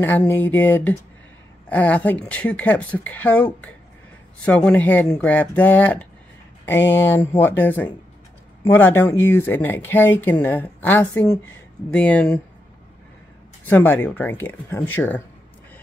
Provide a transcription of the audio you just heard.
I needed, I think, 2 cups of Coke. So I went ahead and grabbed that. And what I don't use in that cake and the icing, then somebody will drink it, I'm sure.